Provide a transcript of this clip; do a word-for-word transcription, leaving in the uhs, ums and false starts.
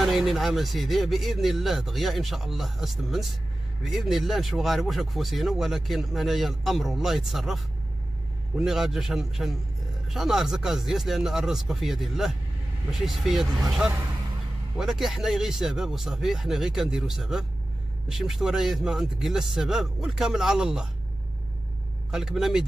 أنا نعم سيدي بإذن الله دغيا ان شاء الله استمنس بإذن الله نشوف غارب واش كفوسينو، ولكن منايا الأمر الله يتصرف وني غادي شان شان شان ارزق الزيس، لأن الرزق في يد الله ماشي في يد البشر. ولكن حنا غير سبب وصافي، حنا غير كنديروا سبب ماشي مش توريت ما عندك الا السبب والكامل على الله. قال لك بنامي.